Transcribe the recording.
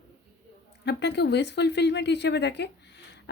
আপনাকে wish fulfilment হিসেবে দেখে।